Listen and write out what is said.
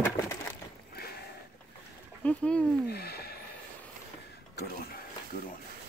Good one, good one.